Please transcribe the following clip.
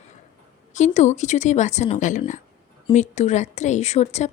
কিন্তু কিছুতেই বাঁচানো গেল না। মৃত্যুর রাত্রেই শয্যা।